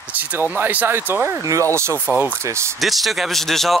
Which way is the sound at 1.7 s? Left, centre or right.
Right.